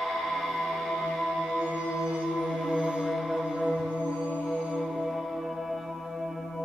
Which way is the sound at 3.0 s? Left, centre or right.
Centre.